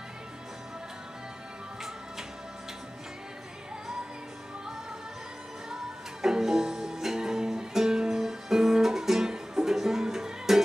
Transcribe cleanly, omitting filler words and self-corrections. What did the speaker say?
(no speech)